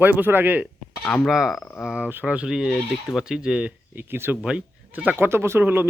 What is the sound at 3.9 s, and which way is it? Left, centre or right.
Speech, right.